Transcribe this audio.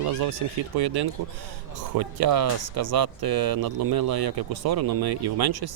Зовсім хід поєдинку. Хоча сказати, надломила як яку сторону, ми і в меншості.